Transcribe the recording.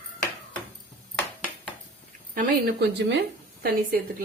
நம்ம இன்னும் கொஞ்சமே தண்ணி சேர்த்துக்கலாம்.